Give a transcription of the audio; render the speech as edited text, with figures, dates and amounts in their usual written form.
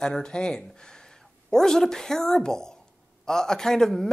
entertain? Or is it a parable, a kind of